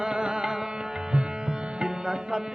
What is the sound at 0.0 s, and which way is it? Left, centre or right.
Music, centre.